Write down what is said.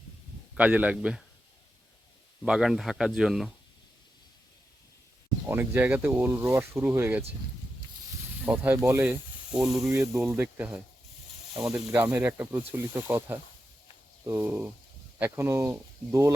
কাজে লাগবে বাগান ঢাকার জন্য। অনেক জায়গাতে ওল রোয়া শুরু হয়ে গেছে। কথায় বলে ওল রুইয়ে দোল দেখতে হয়, আমাদের গ্রামের একটা প্রচলিত কথা। তো এখনো দোল।